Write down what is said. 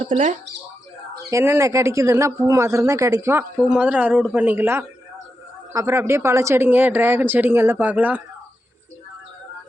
என்னென்ன கிடைக்குதுன்னா பூ மாத்திரம்தான் கிடைக்கும். பூ மாத்திரம் அறுவடை பண்ணிக்கலாம். அப்புறம் அப்படியே பழ செடிங்க, ட்ராகன் செடிங்க எல்லாம் பார்க்கலாம்.